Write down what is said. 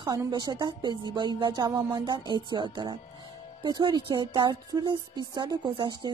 خانم به شدت به زیبایی و جوان ماندن اعتیاد دارد، به طوری که در طول 20 سال گذشته.